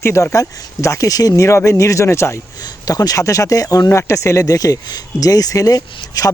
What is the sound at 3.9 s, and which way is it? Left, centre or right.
Speech, left.